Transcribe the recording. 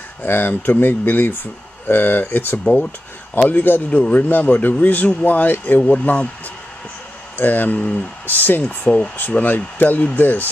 To make believe it's a boat. All you got to do, remember the reason why it would not sink, folks, when I tell you this.